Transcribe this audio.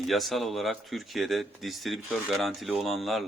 Yasal olarak Türkiye'de distribütör garantili olanlarla.